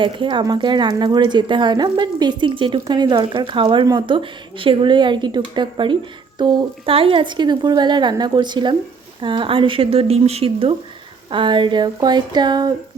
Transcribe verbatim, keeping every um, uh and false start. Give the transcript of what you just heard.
দেখে, আমাকে আর রান্নাঘরে যেতে হয় না। বাট বেসিক যেটুকখানি দরকার খাওয়ার মতো সেগুলোই আর কি টুকটাক পারি। তো তাই আজকে দুপুরবেলা রান্না করছিলাম আলু সেদ্ধ, ডিম সিদ্ধ আর কয়েকটা।